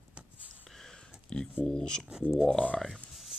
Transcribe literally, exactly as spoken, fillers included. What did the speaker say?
equals y.